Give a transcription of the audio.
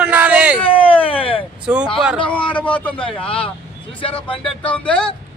ఉన్నది. సూపర్. తాండవం ఆడబోతుంది అయ్యా. చూసారా బండి ఎట్టా ఉంది?